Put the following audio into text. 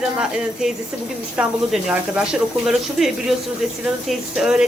Teyzesi bugün İstanbul'a dönüyor arkadaşlar. Okullar açılıyor. Biliyorsunuz Esila'nın teyzesi öğretmen.